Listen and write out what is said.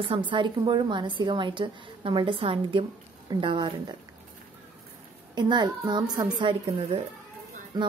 സംസാരിക്കുമ്പോഴും മാനസികമായിട്ട് നമ്മളുടെ സാന്നിധ്യം ഉണ്ടാവാറുണ്ട്. എന്നാൽ നാം സംസാരിക്കുന്നത്